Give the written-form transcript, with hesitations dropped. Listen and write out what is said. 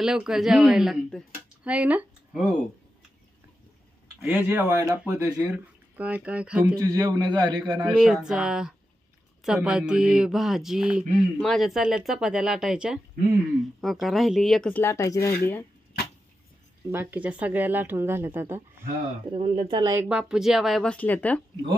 लवकर जेवायला लागतं हाय ना? हो, हे जेवायला पद्धतशीर. काय काय खाते? तुमची जेवण झाली का नाही? मिरचा, चपाती, भाजी. माझ्या चालल्या चपात्या लाटायच्या. हो का, राहिली एकच लाटायची राहिली या. बाकीच्या सगळ्या लाटून झाल्यात आता. तर म्हणलं चला, एक बापू जेवाय बसले तर. हो.